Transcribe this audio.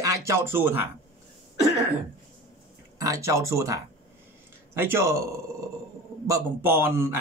អាចចោទសួរថា ហើយចុះបើបំពន់។